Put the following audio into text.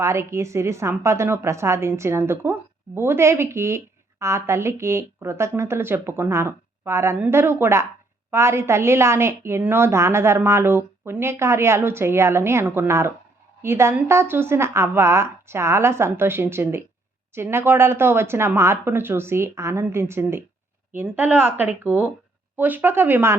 వారికి సిరి సంపదను ప్రసాదించినందుకు భూదేవికి, ఆ తల్లికి కృతజ్ఞతలు చెప్పుకున్నారు. వారందరూ కూడా వారి తల్లిలానే ఎన్నో దాన ధర్మాలు, పుణ్యకార్యాలు చేయాలని అనుకున్నారు. ఇదంతా చూసిన అవ్వ చాలా సంతోషించింది. చిన్న కోడలతో వచ్చిన మార్పును చూసి ఆనందించింది. ఇంతలో అక్కడికు పుష్పక విమానం.